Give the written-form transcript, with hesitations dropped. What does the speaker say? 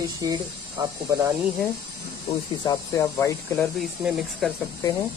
Shade आपको बनानी है तो उस हिसाब से आप वाइट कलर भी इसमें मिक्स कर सकते हैं।